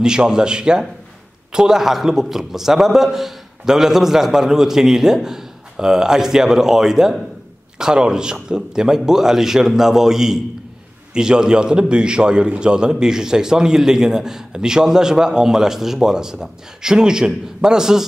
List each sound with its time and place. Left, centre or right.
0.0 s a man's voice: centre